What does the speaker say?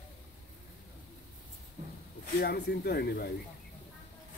কি আমি চিনতে পারিনি ভাই।